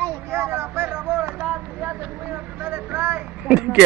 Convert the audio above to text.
Viene la perra bola y da, ya se el primer strike.